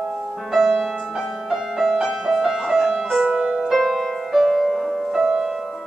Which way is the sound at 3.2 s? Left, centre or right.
Centre.